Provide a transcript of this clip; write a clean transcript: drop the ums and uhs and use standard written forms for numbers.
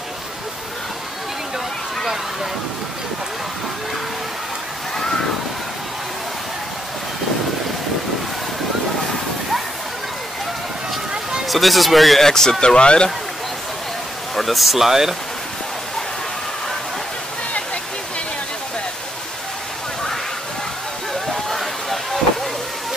So this is where you exit the ride, or the slide.